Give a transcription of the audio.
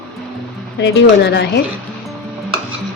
Ready होणार आहे.